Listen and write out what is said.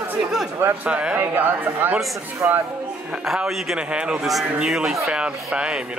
Pretty good. Website, I subscribe. How are you going to handle this newly found fame? You